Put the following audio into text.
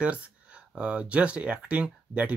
Actors just acting that.